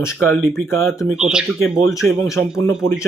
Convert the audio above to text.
নমস্কার লিপিকা, তুমি কোথা থেকে বলছো এবং সম্পূর্ণ পরিচয়?